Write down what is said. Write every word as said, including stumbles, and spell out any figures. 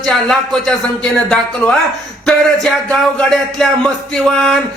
लाखोच्या संख्येने दाखल व्हा, तरच या गावगाड्यातल्या मस्तीवान.